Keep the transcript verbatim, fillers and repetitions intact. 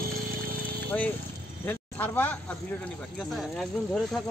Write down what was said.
ওই ঢেল ছাড়বা আর ভিডিওটা নিবা, ঠিক আছে? একজন ধরে থাকো।